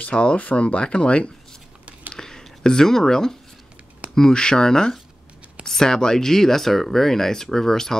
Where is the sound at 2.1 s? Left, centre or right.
Centre.